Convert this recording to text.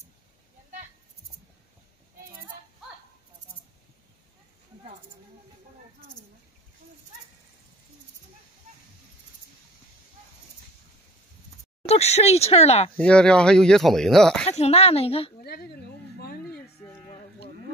都吃一吃了。哎呀，这家还有野草莓呢，还挺大呢，你看。我家这个牛王丽我。